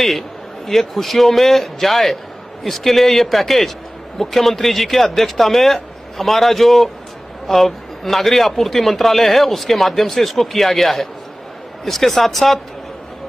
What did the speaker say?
ये खुशियों में जाए, इसके लिए ये पैकेज मुख्यमंत्री जी के अध्यक्षता में हमारा जो नागरिक आपूर्ति मंत्रालय है, उसके माध्यम से इसको किया गया है। इसके साथ साथ।